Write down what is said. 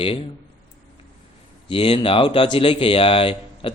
ယင်းနောက် တာချီလိတ်ခရိုင် အ